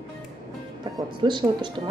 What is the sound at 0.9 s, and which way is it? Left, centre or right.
Speech, centre.